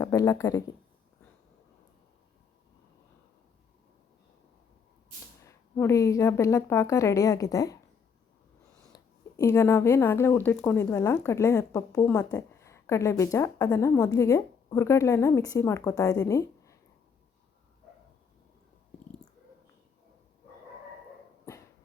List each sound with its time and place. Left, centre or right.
0.0 s speech: centre
5.5 s speech: centre
8.9 s a sound: centre
9.4 s speech: centre
21.5 s dog: centre